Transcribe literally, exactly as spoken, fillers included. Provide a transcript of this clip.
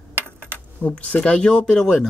Ups, se cayó, pero bueno.